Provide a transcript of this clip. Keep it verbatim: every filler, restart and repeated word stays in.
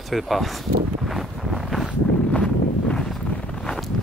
Through the path.